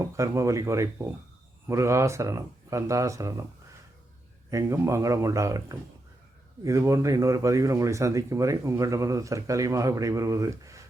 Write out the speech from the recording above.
கர்ம வலி குறைப்போம். முருகாசரணம், கந்தாசரணம். எங்கும் மங்களம் உண்டாகட்டும். இதுபோன்ற இன்னொரு பதிவில் உங்களை சந்திக்கும் வரை உங்களிடமிருந்து தற்காலிகமாக விடைபெறுவது.